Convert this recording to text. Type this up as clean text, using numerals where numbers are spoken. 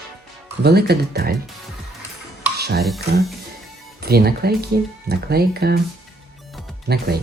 Велика деталь шарика, дві наклейки, наклейка, наклейка.